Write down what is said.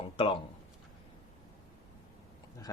กล่อง